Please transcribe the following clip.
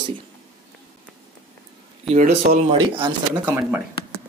ಇವೆರಡು ಸಾಲ್ವ್ ಮಾಡಿ ಆನ್ಸರ್ನ ಕಮೆಂಟ್ ಮಾಡಿ.